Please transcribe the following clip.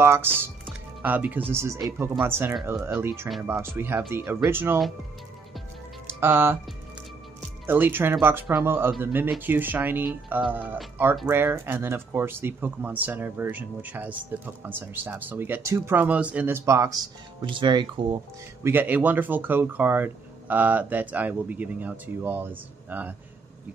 Box, because this is a Pokemon Center Elite Trainer box. We have the original Elite Trainer box promo of the Mimikyu Shiny Art Rare, and then of course the Pokemon Center version, which has the Pokemon Center stamp. So we get two promos in this box, which is very cool. We get a wonderful code card that I will be giving out to you all as you